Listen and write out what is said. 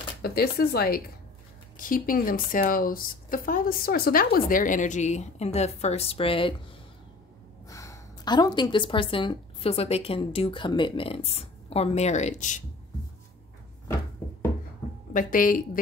But this is like keeping themselves, the Five of Swords. So that was their energy in the first spread. I don't think this person feels like they can do commitments or marriage. Like they